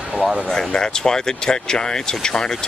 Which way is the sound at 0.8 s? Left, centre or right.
Left.